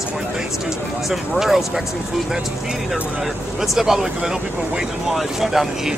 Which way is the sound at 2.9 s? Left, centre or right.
Centre.